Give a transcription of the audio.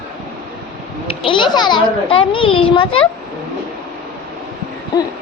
ইলিশ আর একটা এমনি ইলিশ মাছের।